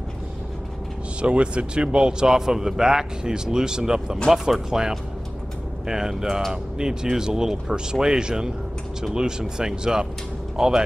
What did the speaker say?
So with the two bolts off of the back, he's loosened up the muffler clamp, and need to use a little persuasion to loosen things up. All that